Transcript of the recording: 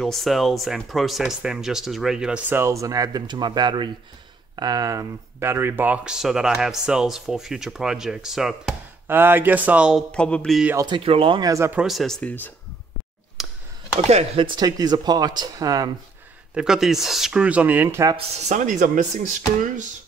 Cells and process them just as regular cells and add them to my battery box so that I have cells for future projects. So I guess I'll take you along as I process these. Okay, let's take these apart. They've got these screws on the end caps. Some of these are missing screws.